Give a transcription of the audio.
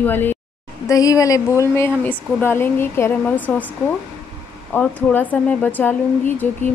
दही वाले बोल में हम इसको डालेंगे कैरेमल सॉस को, और थोड़ा सा मैं बचा लूँगी जो कि।